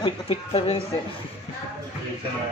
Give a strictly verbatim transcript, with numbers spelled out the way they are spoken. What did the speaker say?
Pit pit.